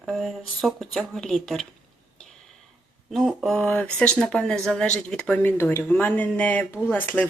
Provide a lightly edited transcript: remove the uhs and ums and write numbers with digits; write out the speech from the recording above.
Соку цього літр. Ну, все ж, напевне, залежить від помідорів. У мене не була сливка.